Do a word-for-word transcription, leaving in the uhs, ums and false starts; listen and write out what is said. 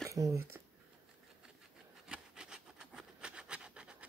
With.